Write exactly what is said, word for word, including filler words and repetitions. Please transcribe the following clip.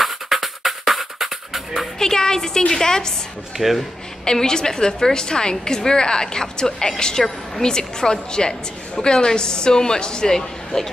Hey guys, it's Danger Debs. With Kevin. And we just met for the first time because we were at a Capital Extra Music Project. We're gonna learn so much today. Like